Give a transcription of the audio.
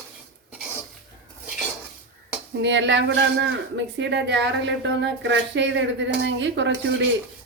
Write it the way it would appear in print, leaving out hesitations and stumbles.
ഇനി എല്ലാം കൂടെ ഒന്ന് മിക്സിയുടെ ജാറിലിട്ടൊന്ന് ക്രഷ് ചെയ്തെടുത്തിരുന്നെങ്കിൽ കുറച്ചുകൂടി